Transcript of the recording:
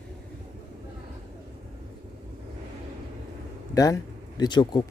Dan dicukup.